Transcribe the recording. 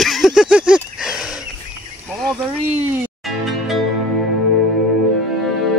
Strawberry.